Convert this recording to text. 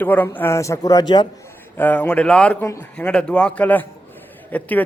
போகிறோம் சக்குராஜியார். உங்களோட எல்லாருக்கும் எங்களோட துவாக்களை எத்தி.